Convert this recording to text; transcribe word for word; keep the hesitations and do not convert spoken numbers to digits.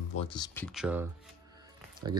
Like this picture. I guess.